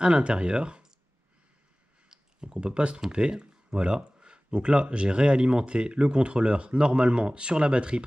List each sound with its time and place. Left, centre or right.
0.0 s speech: right
2.0 s a sound: centre
2.6 s speech: right